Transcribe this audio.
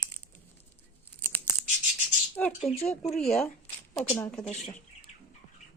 Örtünce kuruyor. Bakın arkadaşlar.